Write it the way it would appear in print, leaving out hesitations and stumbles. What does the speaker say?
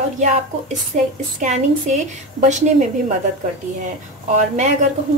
और यह आपको इस स्कैनिंग से बचने में भी मदद करती है। और मैं अगर कहूँ।